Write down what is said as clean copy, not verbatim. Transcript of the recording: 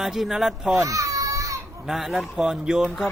ที่นรัตพร นรัตพรโยนเข้า